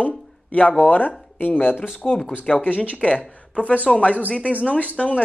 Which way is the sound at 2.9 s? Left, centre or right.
Left.